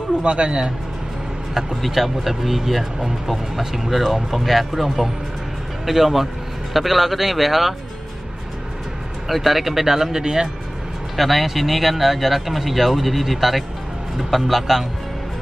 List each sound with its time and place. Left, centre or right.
0.2 s speech: right
1.5 s speech: centre
9.3 s speech: centre
11.1 s speech: centre